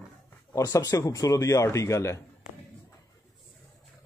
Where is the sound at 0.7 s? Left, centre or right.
Left.